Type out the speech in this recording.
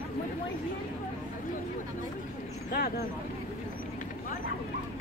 Да.